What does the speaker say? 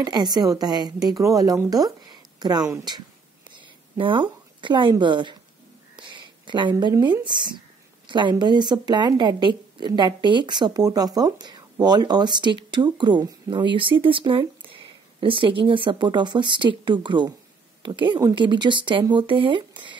ऐसे होता है, they grow along the ground. Now climber. Climber means, climber is a plant that takes support of a wall or stick to grow. Now you see this plant is taking a support of a stick to grow. Okay, उनके भी जो stem होते हैं।